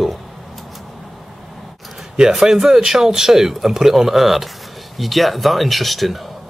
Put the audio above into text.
Yeah, if I invert channel 2 and put it on add, you get that interesting.